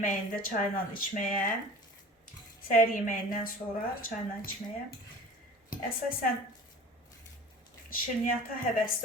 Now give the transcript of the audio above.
Yeməyində çayla içməyə, səhər yeməyindən sonra çayla içməyə. Əsasən şirniyyata həvəsli.